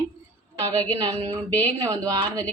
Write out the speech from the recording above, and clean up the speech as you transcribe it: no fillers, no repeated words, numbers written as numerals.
ಹಾಗಾಗಿ ನಾನು ಬೇಗನೆ ಒಂದು ವಾರದಲ್ಲಿ.